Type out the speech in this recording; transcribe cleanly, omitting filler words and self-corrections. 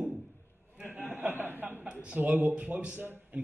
So I walked closer and